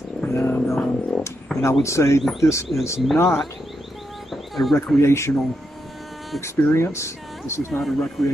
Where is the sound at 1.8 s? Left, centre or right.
Left.